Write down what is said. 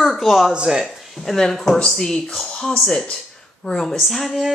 Closet. And then, of course, the closet room. Is that it?